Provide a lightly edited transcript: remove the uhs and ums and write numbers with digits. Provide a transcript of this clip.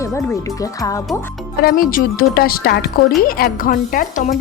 এবার বেটুকে খাওয়াবো। আর আমি যুদ্ধটা স্টার্ট করি 1 ঘন্টার। তোমাদের।